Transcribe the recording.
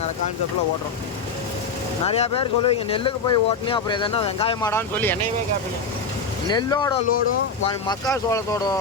கான்செப்டில் ஓட்டுறோம். நிறையா பேர் சொல்லுவீங்க நெல்லுக்கு போய் ஓட்டினே அப்புறம் எதனா வெங்காயம் மாடான்னு சொல்லி என்னையவே கேட்பீங்க. நெல்லோட லோடும் மக்காச்சோளத்தோட.